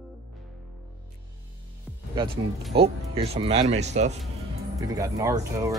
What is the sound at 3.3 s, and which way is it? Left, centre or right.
Speech, centre.